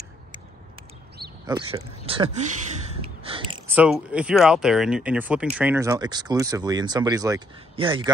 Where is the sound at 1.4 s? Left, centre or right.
Centre.